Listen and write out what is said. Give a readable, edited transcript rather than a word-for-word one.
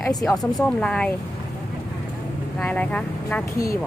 ไอ้สีออกส้มๆลาย ลายอะไรคะ นาคีบอก